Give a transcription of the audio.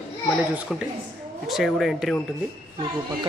మళ్ళీ చూసుకుంటే ఇటు సైడ్ కూడా ఎంట్రీ ఉంటుంది మీకు పక్క.